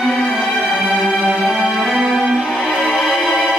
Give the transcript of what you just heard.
(no speech)